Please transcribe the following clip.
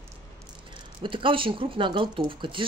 Вот такая очень крупная галтовка.